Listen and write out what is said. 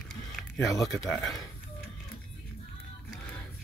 Yeah, look at that.